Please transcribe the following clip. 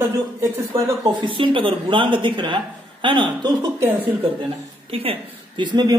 जो x square का coefficient अगर गुणांक दिख रहा है ना, तो उसको कैंसिल कर देना, ठीक है। तो इसमें भी।